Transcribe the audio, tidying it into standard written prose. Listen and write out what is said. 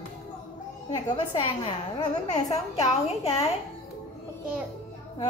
Cái này của bác Sang nè, cái này sao không tròn vậy trời?